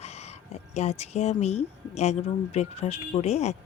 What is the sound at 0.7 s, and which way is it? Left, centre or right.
Speech, left.